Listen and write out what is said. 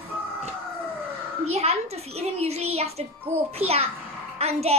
If you hadn't defeated him, usually you have to go up here and